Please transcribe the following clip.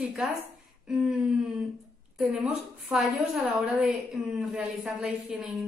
Chicas, tenemos fallos a la hora de realizar la higiene.